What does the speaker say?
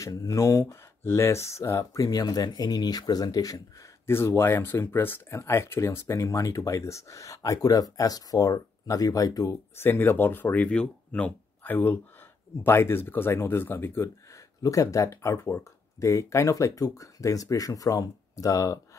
No less premium than any niche presentation. This is why I'm so impressed, and I actually am spending money to buy this. I could have asked for Nadir Bhai to send me the bottle for review. No, I will buy this because I know this is going to be good. Look at that artwork. They kind of like took the inspiration from the